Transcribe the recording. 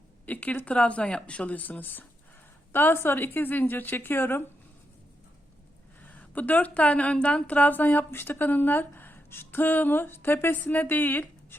İkili trabzan yapmış oluyorsunuz. Daha sonra iki zincir çekiyorum. Bu 4 tane önden trabzan yapmıştık hanımlar. Şu tığımı tepesine değil,